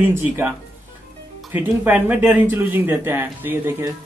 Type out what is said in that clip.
इंची का fitting pant में 1.5 इंच लूजिंग देते हैं। तो ये देखिए।